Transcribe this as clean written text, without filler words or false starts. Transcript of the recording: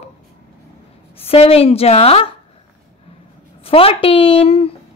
7 ja 14.